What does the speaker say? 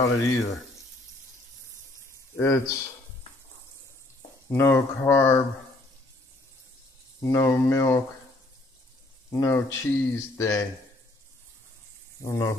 It either. It's no carb, no milk, no cheese day. I don't know.